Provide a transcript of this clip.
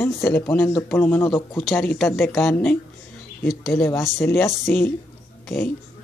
Se le ponen por lo menos 2 cucharitas de carne y usted le va a hacerle así, ¿ok?